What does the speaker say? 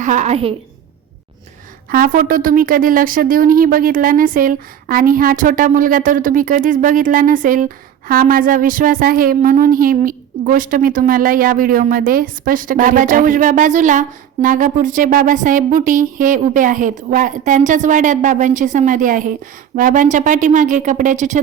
हा आहे. हा फोटो तुम्ही कधी लक्ष देऊनही बघितला नसेल आणि हा छोटा मुलगा तर तुम्ही कधीच बघितला नसेल, हा माझा विश्वास आहे. म्हणून ही गोष्ट मी तुम्हाला या व्हिडिओमध्ये स्पष्ट. बाबाच्या उजव्या बाजूला नागापूरचे बाबासाहेब बुटी हे उभे आहेत. त्यांच्याच वाड्यात बाबांची समाधी आहे. बाबांच्या पाठीमागे कपड्याची.